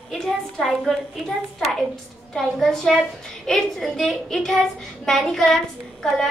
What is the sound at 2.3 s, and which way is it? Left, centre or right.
A woman's voice, centre.